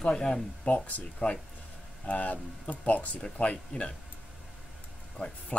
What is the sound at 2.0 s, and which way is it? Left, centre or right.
Speech, left.